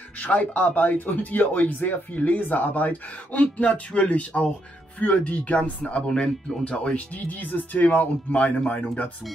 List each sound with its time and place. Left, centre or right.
0.2 s speech: left
4.3 s speech: centre
5.0 s speech: left
6.0 s speech: centre
7.2 s speech: left